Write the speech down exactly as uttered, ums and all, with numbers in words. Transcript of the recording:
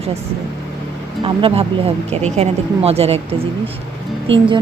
আছে। আমরা ভাবলে হবে কি? আর এখানে দেখুন মজার একটা জিনিস, তিনজন।